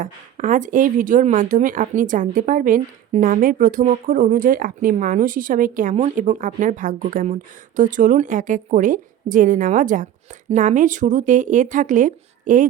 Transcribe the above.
আজ এই ভিডিওর মাধ্যমে আপনি জানতে পারবেন নামের প্রথম অক্ষর অনুযায়ী আপনি মানুষ হিসাবে কেমন এবং আপনার ভাগ্য কেমন। তো চলুন এক এক করে জেনে নেওয়া যাক। নামের শুরুতে এ থাকলে এই।